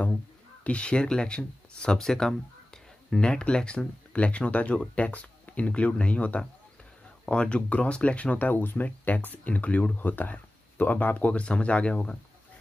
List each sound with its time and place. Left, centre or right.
0.7 s speech: centre